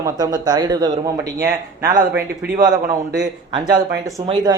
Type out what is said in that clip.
மற்றவங்க தலையிடுவதை விரும்ப மாட்டீங்க. நாலாவது பாயிண்ட் பிடிவாத குணம் உண்டு. அஞ்சாவது பாயிண்ட் சுமை.